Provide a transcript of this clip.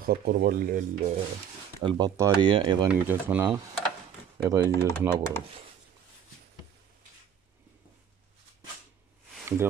قرب البطارية أيضا يوجد هنا، برج.